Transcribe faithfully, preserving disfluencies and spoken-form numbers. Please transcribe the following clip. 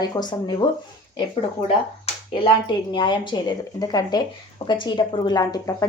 కోసం నువ్వు ఎప్పుడు కూడా ఎలాంటి న్యాయం చేయలేదు. ఎందుకంటే ఒక చీడ పురుగు లాంటి ప్రపంచ.